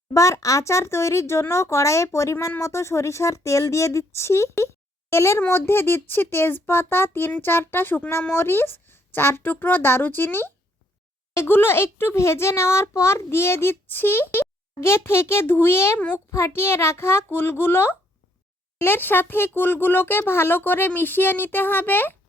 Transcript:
এবার আচার তৈরির জন্য কড়াইয়ে পরিমাণ মতো সরিষার তেল দিয়ে দিচ্ছি। তেলের মধ্যে দিচ্ছি তেজপাতা, 3-4টা শুকনা মরিচ, 4 টুকরো দারুচিনি। এগুলো একটু ভেজে নেওয়ার পর দিয়ে দিচ্ছি আগে থেকে ধুয়ে মুখ ফাটিয়ে রাখা কুলগুলো। তেলের সাথে কুলগুলোকে ভালো করে মিশিয়ে নিতে হবে।